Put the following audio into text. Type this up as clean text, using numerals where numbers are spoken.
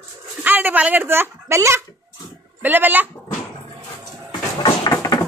ആരുടെ പലകെടുത്തതാ? Bella Bella Bella.